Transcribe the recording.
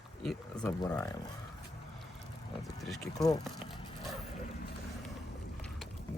І забираємо. Ось тут трішки кров.